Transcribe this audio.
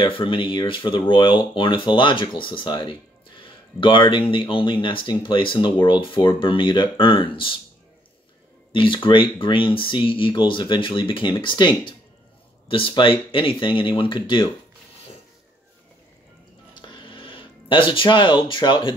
There for many years for the Royal Ornithological Society, guarding the only nesting place in the world for Bermuda earns. These great green sea eagles eventually became extinct, despite anything anyone could do. As a child, Trout had